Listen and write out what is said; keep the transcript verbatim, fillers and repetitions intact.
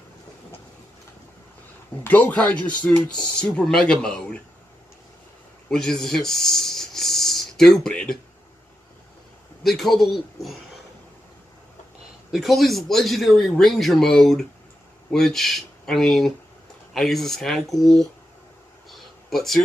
Gokaiger Suits Super Mega Mode, which is just stupid. They call the they call these Legendary Ranger Mode, which, I mean, I guess it's kinda cool, but seriously.